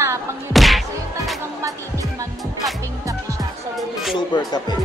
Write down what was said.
Tapang yung lasa, yung talagang matitikman mo, kapeng-kape siya. So, Super kape.